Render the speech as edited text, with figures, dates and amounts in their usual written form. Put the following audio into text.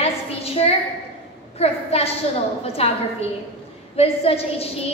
Best feature, professional photography. With such a